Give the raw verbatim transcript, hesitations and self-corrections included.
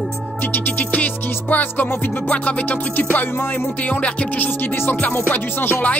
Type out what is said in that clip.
Qu'est-ce qui se passe? Comme envie de me battre avec un truc qui est pas humain et monter en l'air quelque chose qui descend clairement pas du Saint-Jean.